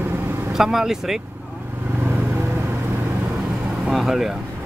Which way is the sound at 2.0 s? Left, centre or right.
Right.